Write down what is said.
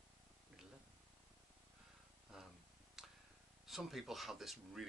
11. Some people have this really